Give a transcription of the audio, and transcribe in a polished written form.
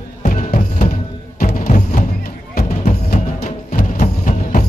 (no speech)